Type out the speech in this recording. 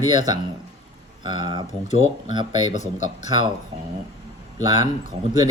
ที่จะสั่ง ผงโจ๊กนะครับ ไปผสมกับข้าวของ ร้านของเพื่อนๆ